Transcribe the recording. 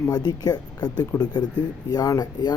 மதிக்க கற்றுக் கொடுக்கறது யானை.